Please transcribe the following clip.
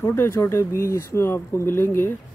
छोटे छोटे बीज इसमें आपको मिलेंगे।